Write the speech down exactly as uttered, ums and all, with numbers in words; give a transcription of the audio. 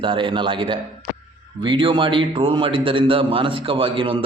ಎನ್ನಲಾಗಿದೆ. ವಿಡಿಯೋ ಮಾಡಿ ಟ್ರೋಲ್ ಮಾಡಿದ್ದರಿಂದ ಮಾನಸಿಕವಾಗಿ ನೊಂದ.